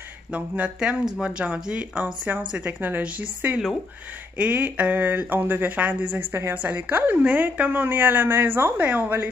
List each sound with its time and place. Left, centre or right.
0.3 s speech: centre